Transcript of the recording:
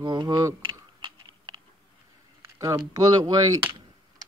Hook. Got a bullet weight.